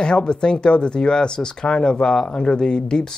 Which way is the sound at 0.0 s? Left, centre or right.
Left.